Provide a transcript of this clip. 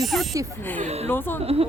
Beautiful. 로손.